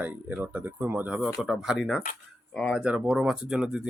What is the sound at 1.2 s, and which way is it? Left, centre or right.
Speech, centre.